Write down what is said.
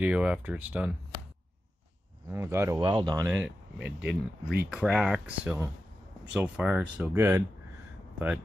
Video after it's done. Well, I got a weld on it. It didn't re-crack, so far so good. But